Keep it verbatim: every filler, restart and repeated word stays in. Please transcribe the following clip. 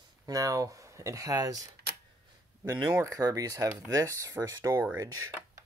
Now, it has, the newer Kirbies have this for storage.